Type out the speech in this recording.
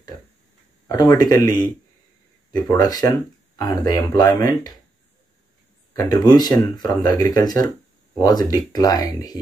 Automatically, the production and the employment contribution from the agriculture was declined.